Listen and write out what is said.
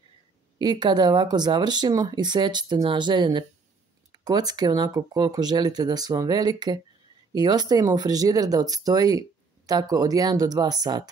I kada ovako završimo, isečite na željene kocke, onako koliko želite da su vam velike, i ostavimo u frižider da odstoji tako od 1 do 2 sata.